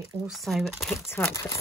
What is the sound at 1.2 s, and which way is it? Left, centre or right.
Speech, left.